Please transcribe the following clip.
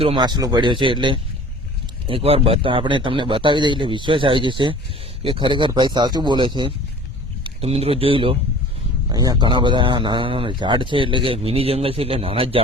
મિત્રો, માછલો પડ્યો છે, એટલે એકવાર આપણે તમને બતાવી દઈએ એટલે વિશ્વાસ આવી જશે કે ખરેખર ભાઈ સાચું બોલે છે. તો મિત્રો, જોઈ લો, અહીંયા ઘણા બધા નાના નાના ઝાડ છે, એટલે કે મિની જંગલ છે, એટલે નાના જ ઝાડ.